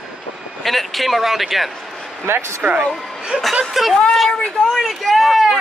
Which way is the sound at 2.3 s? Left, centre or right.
Right.